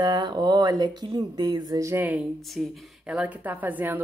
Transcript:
Olha que lindeza, gente. Ela que tá fazendo.